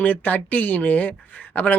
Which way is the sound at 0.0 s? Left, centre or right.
Left.